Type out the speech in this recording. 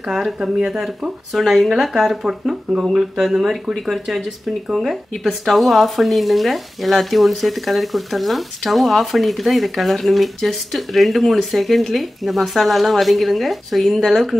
காரம் கம்மியாக தான் இருக்கும். ஸோ நான் எங்கெல்லாம் காரம் போட்டணும் அங்கே உங்களுக்கு தகுந்த மாதிரி கூடி குறைச்சி அட்ஜஸ்ட் பண்ணிக்கோங்க. இப்போ ஸ்டவ் ஆஃப் பண்ணிடணுங்க. எல்லாத்தையும் ஒன்று சேர்த்து கிளறி கொடுத்துடலாம். ஸ்டவ் ஆஃப் பண்ணிட்டு தான் இதை கிளறணுமே. ஜஸ்ட் 2-3 செகண்ட்லேயே இந்த மசாலாலாம் வதங்கிடுங்க. ஸோ இந்த அளவுக்கு.